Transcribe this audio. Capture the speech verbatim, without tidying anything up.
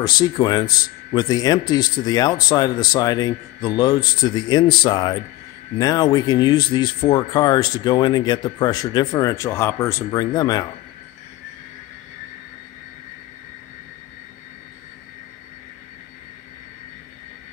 Sequence with the empties to the outside of the siding, the loads to the inside. Now we can use these four cars to go in and get the pressure differential hoppers and bring them out.